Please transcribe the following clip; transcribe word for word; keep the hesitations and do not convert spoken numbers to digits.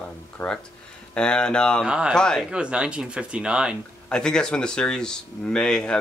I'm correct. And um, Kai, Nah, I think it was nineteen fifty-nine. I think that's when the series may have.